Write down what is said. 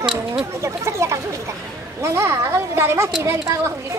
څه کې کمزوري دي کنه؟ نه نه، هغه د ډارې مخکې دی په هغه وخت کې.